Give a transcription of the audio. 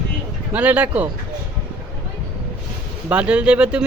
মালে ডাকো। বাদল দেবে তুমি।